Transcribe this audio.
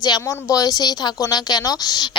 যেমন বয়সেই থাকো না কেন।